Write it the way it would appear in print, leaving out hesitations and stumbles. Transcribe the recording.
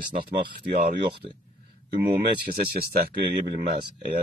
Atmaq ixtiyarı yoxdur. Ümumi heç kəs heç kəs təhqir eləyə bilməz. Əgər